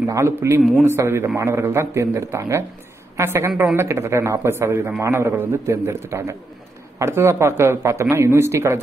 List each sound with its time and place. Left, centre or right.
0.0 s speech: right
0.6 s speech: centre
0.8 s speech: right